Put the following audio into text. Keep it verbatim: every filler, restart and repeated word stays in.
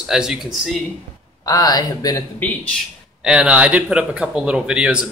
As you can see, I have been at the beach, and uh, I did put up a couple little videos of